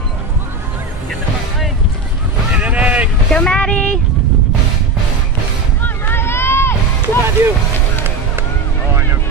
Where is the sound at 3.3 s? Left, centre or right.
Left.